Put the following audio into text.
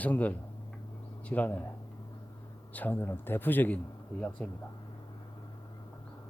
여성들 질환에 사용되는 대표적인 약재입니다.